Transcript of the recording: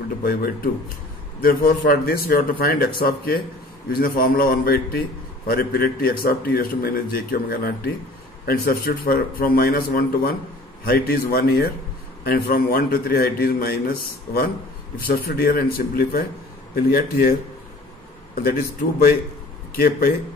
To pi by 2. Therefore, for this we have to find x of k using the formula 1 by t for a period t, x of t raised to minus jk omega naught t, and substitute for from minus 1 to 1, height is 1 here, and from 1 to 3 height is minus 1. If substitute here and simplify, we'll get here that is 2 by k pi.